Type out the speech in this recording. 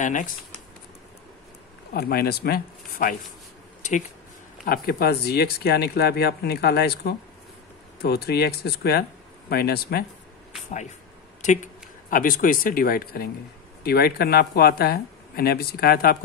10x और minus में 5। ठीक, आपके पास जी एक्स क्या निकला, अभी आपने निकाला है इसको, तो 3x square minus में 5। ठीक, अब इसको इससे डिवाइड करेंगे। डिवाइड करना आपको आता है, मैंने अभी सिखाया था आपको।